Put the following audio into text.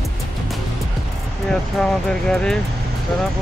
এই আছে আমাদের গাড়ি।